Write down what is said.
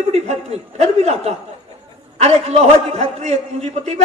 बड़ी फैक्ट्री, फिर भी घाटा। अरे एक लोहे की फैक्ट्री एक पूंजीपति पे।